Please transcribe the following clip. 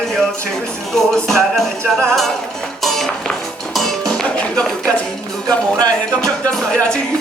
책을 쓰고 스타가 됐잖아. 덕후까지 누가 뭐라 해도 견뎠어야지.